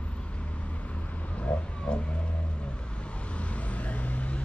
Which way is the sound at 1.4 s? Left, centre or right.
Left.